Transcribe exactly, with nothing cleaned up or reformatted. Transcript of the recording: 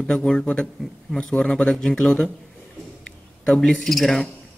Gold पदक, सुवर्णपदक जिंकलं होतं. तबलिसी ग्राम.